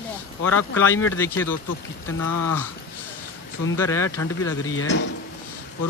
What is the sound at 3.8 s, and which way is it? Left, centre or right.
Speech, centre.